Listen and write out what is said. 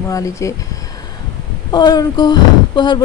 बना लीजिए और उनको बाहर।